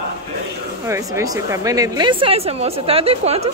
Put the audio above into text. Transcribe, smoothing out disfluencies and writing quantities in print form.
Olha, esse vestido tá bem lindo. Licença, moça, tá de quanto?